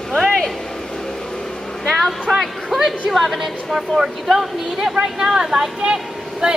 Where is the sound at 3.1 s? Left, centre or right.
Centre.